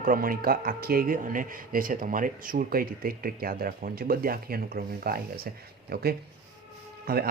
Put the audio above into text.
અનુક્રમણિકા આખી આવી ગઈ અને જે છે તમારે શું કઈ રીતે ટ્રીક યાદ રાખવાની છે, બધી આખી અનુક્રમણિકા આવી હશે. ઓકે, હવે.